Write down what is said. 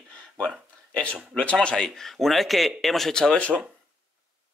Bueno, eso, lo echamos ahí. Una vez que hemos echado eso,